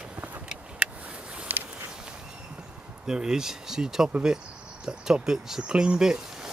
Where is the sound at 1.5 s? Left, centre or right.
Right.